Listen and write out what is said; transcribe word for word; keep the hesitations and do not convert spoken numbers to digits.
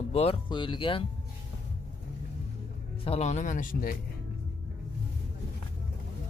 Bor qo'yilgan. Saloni mana shunday.